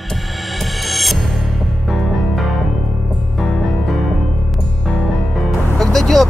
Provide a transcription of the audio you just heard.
Когда дело